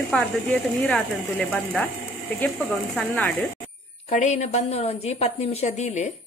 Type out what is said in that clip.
ಪಾರ್ದ ಜೇತ ನೀರಾತಂತುಲೆ ಬಂದ ಗೆಪ್ಪಗ ಒಂದು ಸಣ್ಣಾಡು ಕಡೆಯಿನ ಬಂದ ಒಂಜಿ 10 ನಿಮಿಷ ದೀಲೆ.